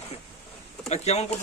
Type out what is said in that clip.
আর কেমন?